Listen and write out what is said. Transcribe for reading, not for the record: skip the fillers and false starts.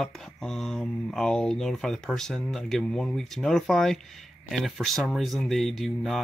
I'll notify the person. I'll give them 1 week to notify, and if for some reason they do not